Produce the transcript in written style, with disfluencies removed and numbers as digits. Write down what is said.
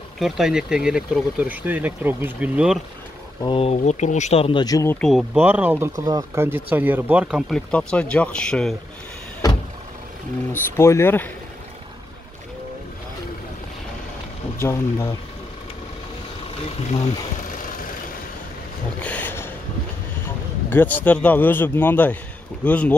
Төрт айнектен электро көтөрүштүү, электро күзгүлөр, отургучтарында жылытуу бар, алдыңкыда кондиционер бар, комплектация жакшы. Спойлер бул жагында. Так. Гетстер да өзү мындай өзүнүн.